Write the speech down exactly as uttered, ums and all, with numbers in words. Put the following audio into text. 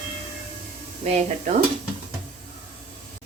வேகட்டும்.